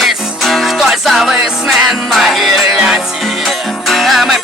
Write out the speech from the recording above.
Хтось зависне на гілляці. Ми.